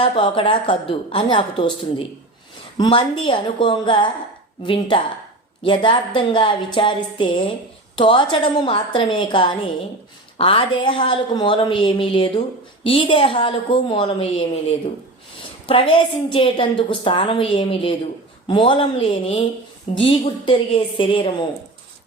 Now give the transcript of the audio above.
పోకడా కద్దు అని నాకు తోస్తుంది. మంది అనుకోంగా వింటా, యథార్థంగా విచారిస్తే తోచడము మాత్రమే కాని ఆ దేహాలకు మూలము ఏమీ లేదు, ఈ దేహాలకు మూలము ఏమీ లేదు, ప్రవేశించేటందుకు స్థానము ఏమీ లేదు. మూలం లేని గీగుర్తెరిగే శరీరము.